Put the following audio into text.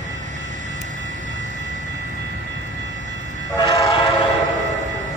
(no speech)